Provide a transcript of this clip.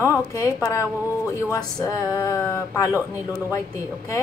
Okay? Para iwas palo ni Lolo Whitey, okay?